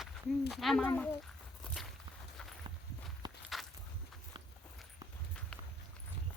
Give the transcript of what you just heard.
આમ આમ.